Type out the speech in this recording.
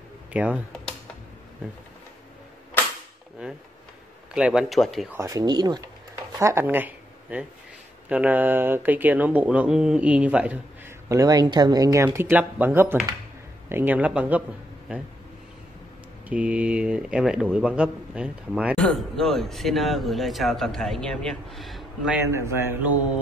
Kéo. Đấy. Cái này bắn chuột thì khỏi phải nghĩ luôn, phát ăn ngay. Đấy. Còn cây kia nó bộ nó cũng y như vậy thôi. Còn nếu anh em thích lắp băng gấp rồi, anh em lắp băng gấp rồi. Đấy. Thì em lại đổi băng gấp. Đấy, thoải mái. Rồi, xin gửi lời chào toàn thể anh em nhé. Hôm nay em lại về lô.